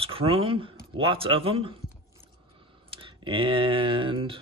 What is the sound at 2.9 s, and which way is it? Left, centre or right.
Speech, centre.